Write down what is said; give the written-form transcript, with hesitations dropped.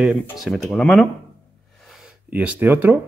Se mete con la mano. Y este otro.